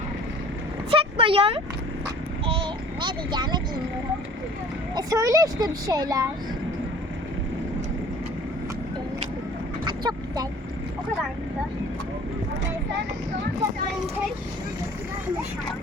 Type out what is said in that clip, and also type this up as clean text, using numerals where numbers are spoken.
Çek boyun. Ne diyeceğimi bilmiyorum. Söyle işte bir şeyler. Çok güzel. O kadar mıydı? Neyse. Tek boyun tek.